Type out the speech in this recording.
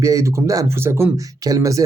Bieydikumda anfusakum kelimesi.